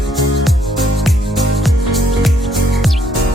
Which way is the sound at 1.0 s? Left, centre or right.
Centre.